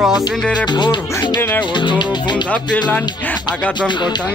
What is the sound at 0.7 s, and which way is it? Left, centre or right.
Music, left.